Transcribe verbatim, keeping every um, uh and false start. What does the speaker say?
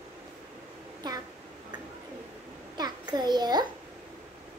ටක් ටකය.